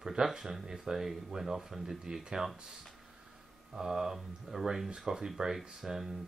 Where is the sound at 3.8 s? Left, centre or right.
Centre.